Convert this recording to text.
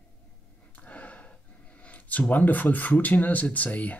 It's a wonderful fruitiness. It's a